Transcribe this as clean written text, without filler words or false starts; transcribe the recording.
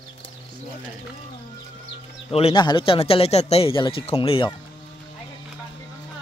Ua li na hais lub caij no caij liaj caij teb cas lawv tsis khoom li yom.